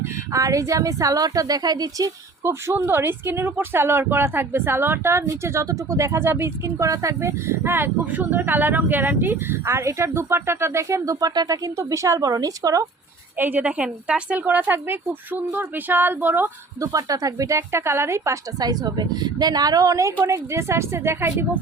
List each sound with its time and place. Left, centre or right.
0.3 s a woman's voice: right
2.4 s speech: right
6.8 s speech: right
13.4 s a woman's voice: right
16.8 s speech: right
18.6 s a woman's voice: right